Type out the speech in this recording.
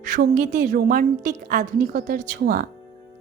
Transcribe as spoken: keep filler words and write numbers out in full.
সঙ্গীতে রোমান্টিক আধুনিকতার ছোঁয়া।